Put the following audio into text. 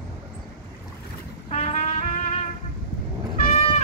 (no speech)